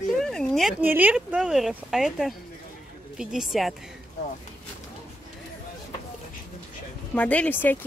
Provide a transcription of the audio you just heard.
Нет, не лир долларов, а это 50. Модели всякие.